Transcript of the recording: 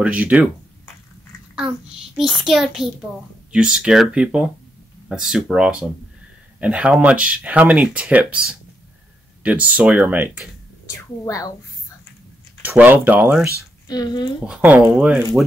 What did you do? We scared people. You scared people? That's super awesome. And how many tips did Sawyer make? 12. $12? Mm-hmm. Oh, wait. What